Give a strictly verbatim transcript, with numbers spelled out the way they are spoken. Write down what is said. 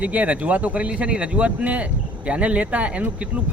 જગ્યાએ રજૂઆતો કરેલી છે અને એ રજૂઆતને ધ્યાને લેતા એનું કેટલું.